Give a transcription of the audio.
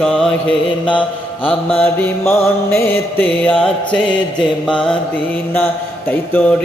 সহে না। আমারই মনেতে আছে যে মাদিনা, তাই তো।